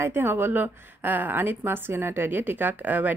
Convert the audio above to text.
ඉතින් ඔයගොල්ලෝ අනිත් මස් උයනට වැඩිය ටිකක් වැඩි.